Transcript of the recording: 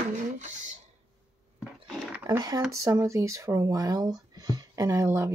These. I've had some of these for a while and I love